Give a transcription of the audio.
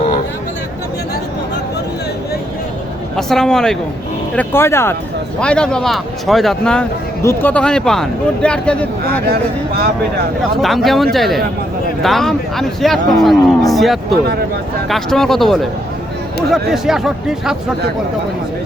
আসসালামু আলাইকুম। এটা কয় দাঁত? ছয় দাঁত বাবা। ছয় দাঁত না? দুধ কতখানি পান? দুধ 1.5 কেজি, 1.75 কেজি। দাম কেমন চাইলে? দাম আমি 76 চাচ্ছি। 76। কাস্টমার কত বলে? 65, 66, 67 পর্যন্ত বলি।